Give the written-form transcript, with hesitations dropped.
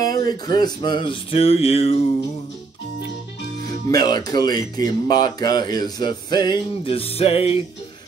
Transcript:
Merry Christmas to you. Mele Kalikimaka is the thing to say.